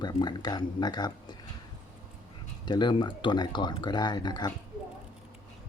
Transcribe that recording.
แบบเหมือนกันนะครับ จะเริ่มตัวไหนก่อนก็ได้นะครับ